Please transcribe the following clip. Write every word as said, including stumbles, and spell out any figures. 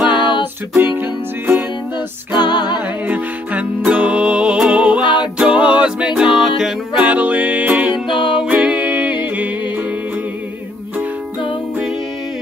Clouds to beacons in the sky, and though our doors may knock and rattle in the wind, the wind.